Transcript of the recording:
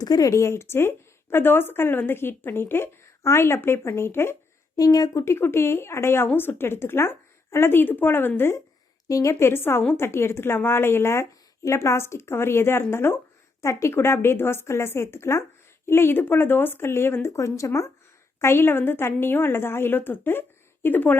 Ready ஆயிடுச்சு. இப்போ தோசைக்கல் வந்து ஹீட் பண்ணிவிட்டு ஆயில் அப்ளை பண்ணிவிட்டு நீங்கள் குட்டி குட்டி அடையாகவும் சுட்டு எடுத்துக்கலாம். அல்லது இது போல் வந்து நீங்கள் பெருசாகவும் தட்டி எடுத்துக்கலாம். வாழை இலை இல்லை பிளாஸ்டிக் கவர் எதாக இருந்தாலும் தட்டி கூட அப்படியே தோசைக்கல்ல சேர்த்துக்கலாம். இல்லை இது போல் தோசைக்கல்லையே வந்து கொஞ்சமாக கையில் வந்து தண்ணியோ அல்லது ஆயிலோ தொட்டு இது போல்.